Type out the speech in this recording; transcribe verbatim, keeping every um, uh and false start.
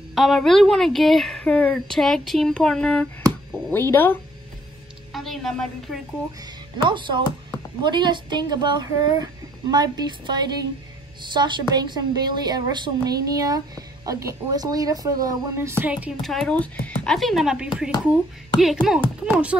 Um, I really want to get her tag team partner, Lita. I think that might be pretty cool. And also, what do you guys think about her might be fighting Sasha Banks and Bayley at WrestleMania again with Lita for the women's tag team titles? I think that might be pretty cool. Yeah, come on, come on,